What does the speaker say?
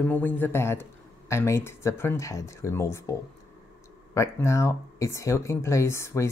Removing the bed, I made the printhead removable. Right now, it's held in place with